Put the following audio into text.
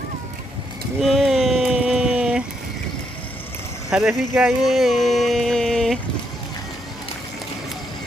Yeay. Ada Fika, yeay.